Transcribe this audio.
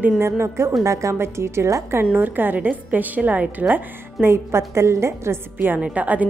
ഡിന്നറിനൊക്കെ ഉണ്ടാക്കാൻ പറ്റിയിട്ടുള്ള കണ്ണൂർക്കാരുടെ സ്പെഷ്യലായിട്ടുള്ള നെയ്പ്പത്തലിന്റെ റെസിപ്പിയാണ് കേട്ടോ. അതിന്.